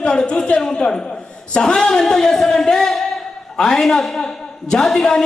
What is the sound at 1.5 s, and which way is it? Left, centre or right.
A woman's voice, centre.